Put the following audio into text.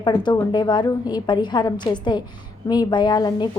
భయపడుతూ ఉండేవారు ఈ పరిహారం చేస్తే మీ భయాలన్నీ.